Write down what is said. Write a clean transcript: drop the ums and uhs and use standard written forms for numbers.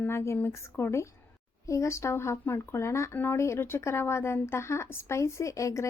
ಚೆನ್ನಾಗಿ ಮಿಕ್ಸ್ ಕೊಡಿ. ಈಗ ಸ್ಟವ್ ಆಫ್ ಮಾಡ್ಕೊಳ್ಳೋಣ. ನೋಡಿ, ರುಚಿಕರವಾದಂತಹ ಸ್ಪೈಸಿ ಎಗ್.